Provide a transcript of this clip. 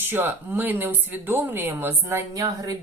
Що ми не усвідомлюємо знання грибів.